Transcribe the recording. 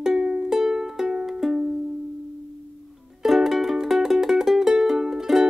(no speech)